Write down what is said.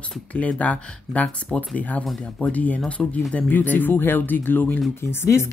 To clear that dark spot they have on their body and also give them beautiful, healthy, glowing looking skin. This